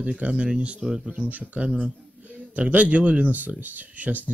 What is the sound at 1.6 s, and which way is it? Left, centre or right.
Speech, right.